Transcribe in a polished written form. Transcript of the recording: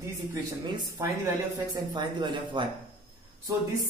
These equation means find the value of x and find the value of y. So this